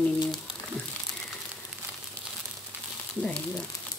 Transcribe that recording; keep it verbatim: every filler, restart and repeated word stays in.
Menu. There you go.